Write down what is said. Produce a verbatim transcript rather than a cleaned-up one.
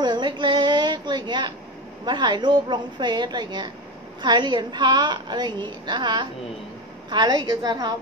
เหลืองเล็กๆอะไรเงี้ย มาถ่ายรูปลงเฟซอะไรเงี้ย ขายเหรียญพระอะไรอย่างงี้นะคะ อืม ขายอะไรอีกอาจารย์ท็อป?